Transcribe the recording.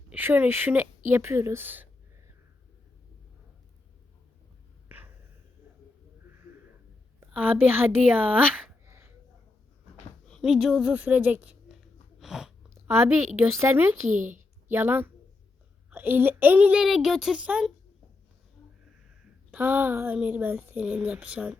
Şöyle şunu yapıyoruz. Abi hadi ya. Video uzun sürecek. Abi göstermiyor ki. Yalan. En ileri götürsen. Ta Emir, ben senin yapacağın.